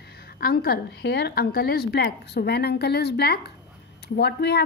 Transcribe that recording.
Uncle, here uncle is black. So when uncle is black, what we have